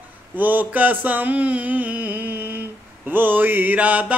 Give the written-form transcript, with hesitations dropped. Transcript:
वो कसम वो इरादा।